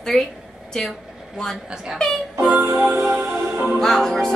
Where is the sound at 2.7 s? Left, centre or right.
Right.